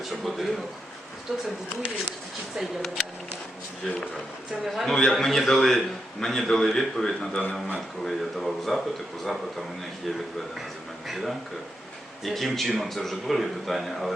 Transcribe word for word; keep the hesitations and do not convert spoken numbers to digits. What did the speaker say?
Чи будинок. Хто це будує, і чи це є легально? Є легально. Це легально? Ну, як мені дали, мені дали відповідь на даний момент, коли я давав запити, по запитам у них є відведена земельна ділянка. Яким чином, це вже друге питання, але